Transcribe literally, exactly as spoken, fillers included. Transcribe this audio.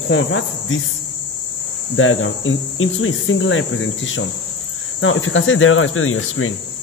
Convert this diagram in, into a single line presentation. Now, if you can see the diagram is on your screen.